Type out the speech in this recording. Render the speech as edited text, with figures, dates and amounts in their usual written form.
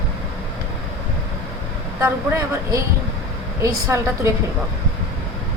তার উপরে আবার এই শালটা তুলে ফেলবো।